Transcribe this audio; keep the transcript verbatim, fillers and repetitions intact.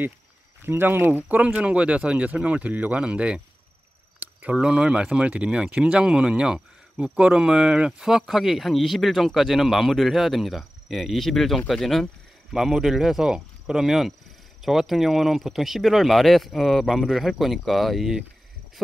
김장무 웃거름 주는 거에 대해서 이제 설명을 드리려고 하는데, 결론을 말씀을 드리면 김장무는요, 웃거름을 수확하기 한 이십 일 전까지는 마무리를 해야 됩니다. 예, 이십 일 전까지는 마무리를 해서, 그러면 저 같은 경우는 보통 십일월 말에 어, 마무리를 할 거니까 이